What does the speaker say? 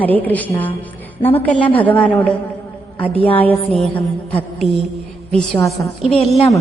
ഹരേ കൃഷ്ണ. നമുക്കെല്ലാം ഭഗവാനോട് അതിയായ സ്നേഹം, ഭക്തി, വിശ്വാസം ഇവയെല്ലാം.